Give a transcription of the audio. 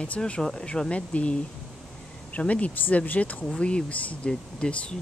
Peinture, je vais mettre des petits objets trouvés aussi dessus.